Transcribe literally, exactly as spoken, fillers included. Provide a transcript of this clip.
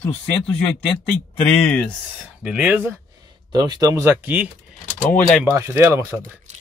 quatrocentos e oitenta e três, beleza? Então estamos aqui. Vamos olhar embaixo dela, moçada.